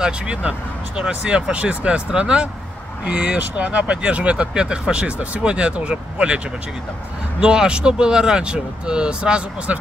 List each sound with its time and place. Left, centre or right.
0.0 s speech: centre
7.4 s speech: centre